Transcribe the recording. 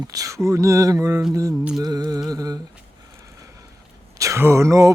주님을 믿네. 저.